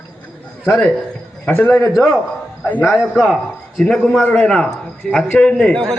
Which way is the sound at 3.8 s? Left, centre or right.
Centre.